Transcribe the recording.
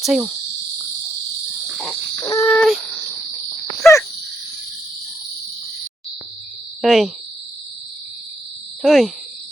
Sayo. Ay. Hoy. Hoy.